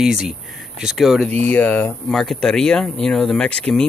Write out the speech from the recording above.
Easy. Just go to the Marqueteria, you know, the Mexican meat